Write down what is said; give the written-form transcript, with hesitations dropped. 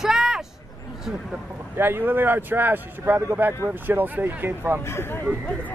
Trash! Yeah, you literally are trash. You should probably go back to wherever shithole state you came from.